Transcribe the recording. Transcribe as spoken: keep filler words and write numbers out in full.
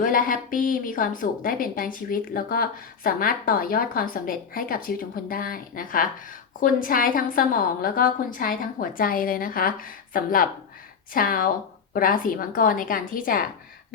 ด้วยและ happy มีความสุขได้เปลี่ยนแปลงชีวิต แล้วก็สามารถต่อยอดความสำเร็จให้กับชีวิตของคุณได้นะคะ คุณใช้ทั้งสมองแล้วก็คุณใช้ทั้งหัวใจเลยนะคะสำหรับชาวราศีมังกรในการที่จะ